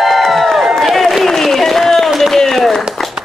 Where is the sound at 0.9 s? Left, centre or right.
Centre.